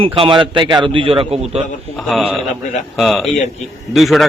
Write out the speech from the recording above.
খামারের থেকে আরো দুই জোড়া কবুতর। হ্যাঁ। আপনারা হ্যাঁ। এই আর কি। 200 টাকা।